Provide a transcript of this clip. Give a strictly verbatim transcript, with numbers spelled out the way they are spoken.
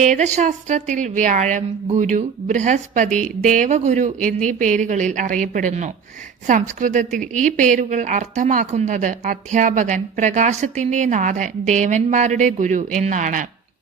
വേദശാസ്ത്രത്തിൽ വ്യാഴം ഗുരു, ബൃഹസ്പതി, ദേവഗുരു എന്നീ പേരുകളിൽ അറിയപ്പെടുന്നു. സംസ്കൃതത്തിൽ ഈ പേരുകൾ അർത്ഥമാക്കുന്നത് അധ്യാപകൻ, പ്രകാശത്തിന്റെ നാഥൻ, ദേവന്മാരുടെ ഗുരു എന്നാണ്.